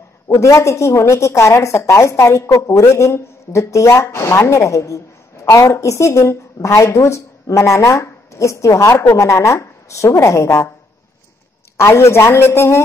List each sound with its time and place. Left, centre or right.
0.3 s a woman's voice: left
11.7 s a woman's voice: left